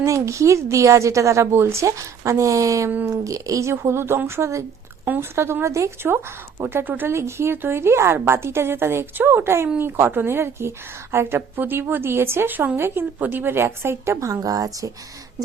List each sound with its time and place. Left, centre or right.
0.0 s a woman's voice: right
6.6 s speech: right
7.1 s speech: right
14.4 s speech: right